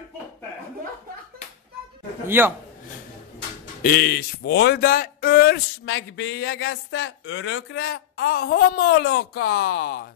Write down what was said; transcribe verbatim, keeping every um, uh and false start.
Potter! Jó. És Voldemort megbélyegezte örökre a homolokat.